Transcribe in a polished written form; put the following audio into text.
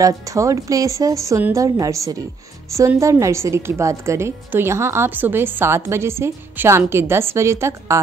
Third place है सुंदर nursery. सुंदर नर्सरी की बात करें तो यहाँ आप सुबह 7 बजे से शाम के 10 बजे तक आ